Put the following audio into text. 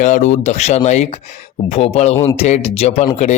खेळाडू दक्षा नाईक भोपाळहून थेट जपानकडे.